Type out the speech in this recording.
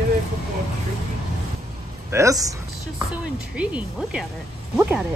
This? It's just so intriguing. Look at it. Look at it.